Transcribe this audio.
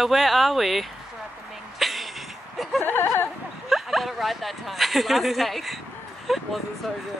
Where are we? We're at the Ming Tomb. I got it right that time. Last take wasn't so good.